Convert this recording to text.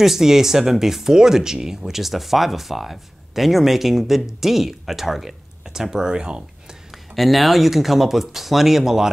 Introduce the A7 before the G, which is the 5 of 5, then you're making the D a target, a temporary home. And now you can come up with plenty of melodic